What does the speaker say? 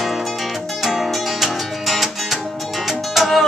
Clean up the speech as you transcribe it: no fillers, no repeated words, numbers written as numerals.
(no speech)